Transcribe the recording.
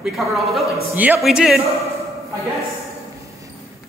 We covered all the buildings. Yep, we did. So, I guess.